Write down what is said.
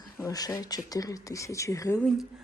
Лише 4 тисячі гривень.